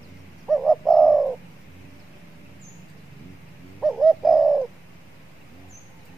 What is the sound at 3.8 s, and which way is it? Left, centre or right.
Bird, centre.